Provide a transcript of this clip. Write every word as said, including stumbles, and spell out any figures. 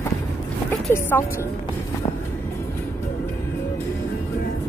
It tastes salty.